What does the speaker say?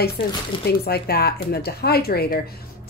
And things like that in the dehydrator.